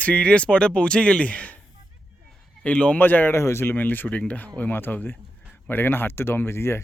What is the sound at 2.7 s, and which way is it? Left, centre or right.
Speech, left.